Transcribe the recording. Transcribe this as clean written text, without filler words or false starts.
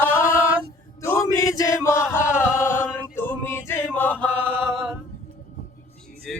তুমি যে মহান, তুমি যে মহান।